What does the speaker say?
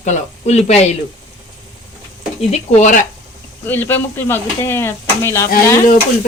ఉల్లిపాయలు, ఇది కూర. ఉల్లిపాయ ముక్కలు మగ్గితే అత్తమ్మ ఇలా. ఈ లోపు ఉల్లిపాయ.